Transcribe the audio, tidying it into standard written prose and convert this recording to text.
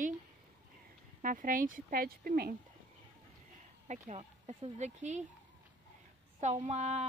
Na frente, pé de pimenta. Aqui, ó. Essas daqui são uma